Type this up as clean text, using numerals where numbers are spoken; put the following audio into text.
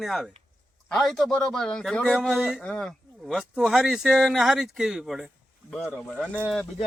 આવે. હા, એ તો બરોબર. અને કેમ કે ખેડૂત વસ્તુ સારી છે અને સારી જ કેવી પડે. બરોબર. અને બીજા.